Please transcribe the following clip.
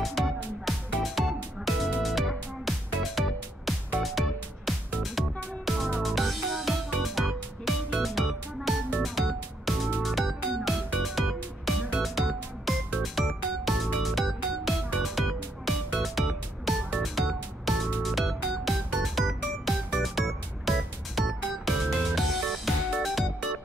足元には十分ご注意ください。エスカレーターをご利用の際は、手すりにおつかまりになり、黄色い線の内側にお乗りください。エレベーターを閉じたり、ステップを上げたり。